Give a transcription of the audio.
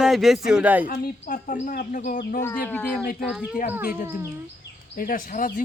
নাই, বেশিও নাই। আমি পারতাম না আপনাকে নল দিয়ে পিঠে মেপে দিতে, আমি তো এটা দিব না। এটা সারা জীবন।